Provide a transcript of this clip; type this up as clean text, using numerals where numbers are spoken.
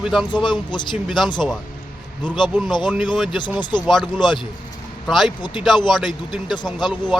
বিধানসভা এবং পশ্চিম বিধানসভা দুর্গাপুর নগর নিগমের যে সমস্ত ওয়ার্ডগুলো আছে, প্রায় প্রতিটা ওয়ার্ডেই দু তিনটে সংখ্যালঘু ওয়ার্ড।